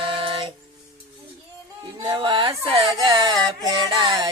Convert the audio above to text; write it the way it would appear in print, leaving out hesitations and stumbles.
वास ग फेडा.